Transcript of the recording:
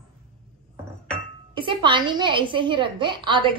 इसे पानी में ऐसे ही रख दें आधे।